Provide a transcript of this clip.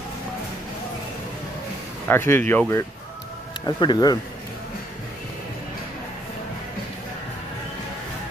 Actually, it's yogurt. That's pretty good.